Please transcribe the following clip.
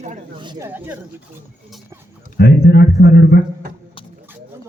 ಐದು ಜನ ಆಟಗಾರರ ನಡುವೆ.